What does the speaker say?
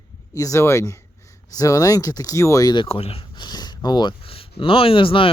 І зелені. Зелененький такий о іде колір. Вот. Ну, я не знаю.